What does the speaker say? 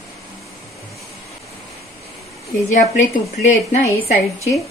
हे जे आपले तुटले आहेत ना हे साईडचे.